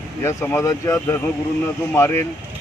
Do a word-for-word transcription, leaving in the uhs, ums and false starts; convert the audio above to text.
या समाजाच्या धर्मगुरूंना जो मारेल.